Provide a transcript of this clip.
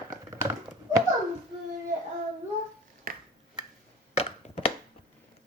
Bu da mı böyle abla?